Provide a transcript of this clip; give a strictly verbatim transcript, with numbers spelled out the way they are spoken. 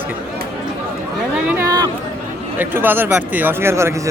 একটু বাজার বাড়তি, অস্বীকার করা কিছু।